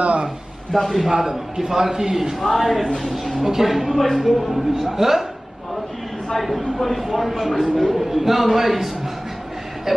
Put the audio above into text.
Da privada, mano. Porque falaram que... Ah, é. O quê? Vai tudo pra escova. Hã? Fala que sai tudo coliforme e vai pra escova. Não, não é isso. É.